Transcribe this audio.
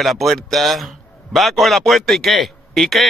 La puerta. Va a coger la puerta y qué? ¿Y qué?